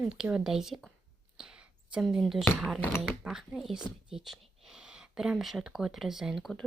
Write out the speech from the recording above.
Такий от дейзік. Цим він дуже гарно і пахне і естетичний. Беремо ще таку от резинку.